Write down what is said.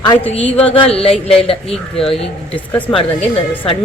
ಆಯ್ತು, ಇವಾಗ ಲೈಕ್ ಈಗ ಡಿಸ್ಕಸ್ ಮಾಡ್ದಂಗೆ ಸಣ್ಣ.